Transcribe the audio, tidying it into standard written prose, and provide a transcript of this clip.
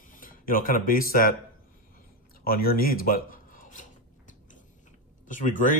You know, kind of base that on your needs, but this would be great.